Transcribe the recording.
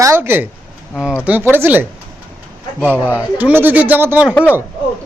কালকে? ও, তুমি পড়েছিলে? বাবা, টুনু দিদির জামা তোমার হলো?